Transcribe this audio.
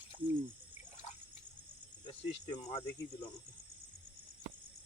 এটা সিস্টেম মা দেখিয়ে দিল আমাকে।